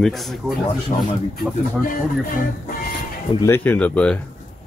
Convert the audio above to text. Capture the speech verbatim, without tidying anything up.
Nix. Schau mal, wie gut das Und lächeln dabei.